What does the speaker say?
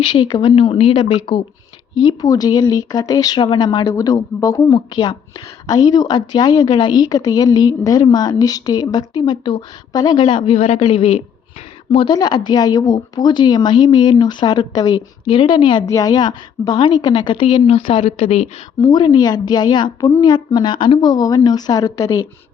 ಅಭಿಷೇಕವನ್ನು ನೀಡಬೇಕು. ಈ ಪೂಜೆಯಲ್ಲಿ ಕಥೆ ಶ್ರವಣ ಮಾಡುವುದು ಬಹುಮುಖ್ಯ. 5 ಅಧ್ಯಾಯಗಳ ಈ ಕಥೆಯಲ್ಲಿ ಧರ್ಮ, ನಿಷ್ಠೆ, ಭಕ್ತಿ ಮತ್ತು ಫಲಗಳ ವಿವರಗಳಿವೆ. ಮೊದಲ ಅಧ್ಯಾಯವು ಪೂಜೆಯ ಮಹಿಮೆಯನ್ನು ಸಾರುತ್ತವೆ. ಎರಡನೇ ಅಧ್ಯಾಯ ಬಾಣಿಕನ ಕಥೆಯನ್ನು ಸಾರುತ್ತದೆ. ಮೂರನೆಯ ಅಧ್ಯಾಯ ಪುಣ್ಯಾತ್ಮನ ಅನುಭವವನ್ನು ಸಾರುತ್ತದೆ.